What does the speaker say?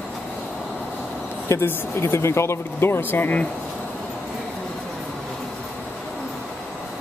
I guess they've been called over to the door or something.